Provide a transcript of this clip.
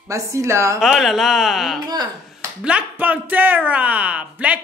Basila. Oh là là. Black Pantera. Black.